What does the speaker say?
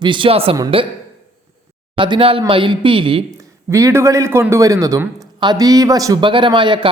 വിശ്വാസമുണ്ട്. അതിനാൽ മയിൽപീലി വീടുകളിൽ കൊണ്ടുവരുന്നതും അതീവ ശുഭകരമായ